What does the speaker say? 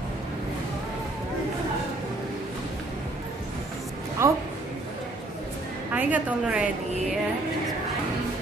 Oh, I got already.